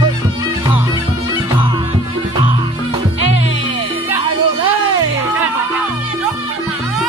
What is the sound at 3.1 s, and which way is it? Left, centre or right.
Music, left.